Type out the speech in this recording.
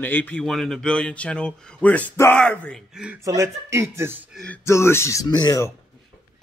The AP1 in a Billion channel, we're starving. So let's eat this delicious meal.